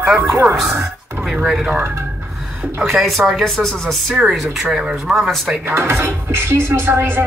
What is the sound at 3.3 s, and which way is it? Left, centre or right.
Speech, centre.